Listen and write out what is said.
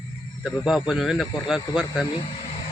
तर भाऊ बनवून पोरला आलतो बरं का मी.